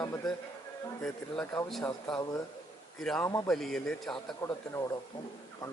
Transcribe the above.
തിരുവുള്ളക്കാവ് ശാസ്താവ് ഗ്രാമബലിയിൽ ചാത്തക്കുടത്തിനോടൊപ്പം.